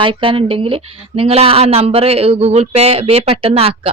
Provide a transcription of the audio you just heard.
സഹായിക്കാനുണ്ടെങ്കിൽ നിങ്ങൾ ആ number Google പേ പെട്ടെന്ന് ആക്കുക.